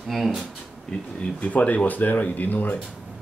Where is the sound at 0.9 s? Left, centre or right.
Left.